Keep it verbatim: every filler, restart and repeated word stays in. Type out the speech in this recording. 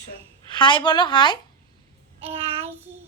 High বলো, high.